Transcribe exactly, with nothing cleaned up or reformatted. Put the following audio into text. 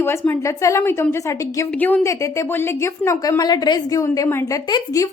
दिवस. म्हटलं, चला, मी तुमच्यासाठी गिफ्ट घेऊन देते. ते बोलले, गिफ्ट नको, मला ड्रेस घेऊन दे. म्हटलं, तेच गिफ्ट.